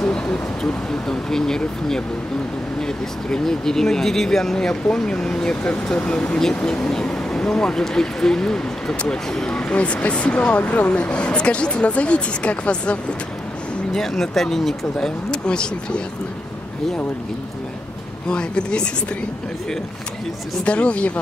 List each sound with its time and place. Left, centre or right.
0.0 s a sound: centre
1.0 s speech: centre
2.8 s speech: centre
5.9 s speech: left
13.9 s speech: centre
15.0 s speech: centre
18.3 s speech: centre
20.6 s speech: left